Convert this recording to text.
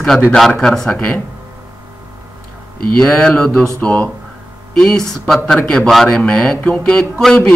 इसका दीदार कर सके। ये लो दोस्तों, इस पत्थर के बारे में, क्योंकि कोई भी।